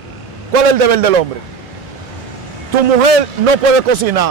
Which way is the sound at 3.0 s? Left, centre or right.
Right.